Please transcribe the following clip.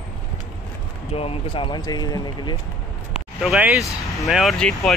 जो हमको सामान चाहिए लेने के लिए। तो गाइस मैं और जीत पहुंच।